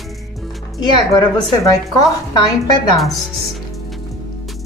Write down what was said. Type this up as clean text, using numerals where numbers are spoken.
E agora você vai cortar em pedaços.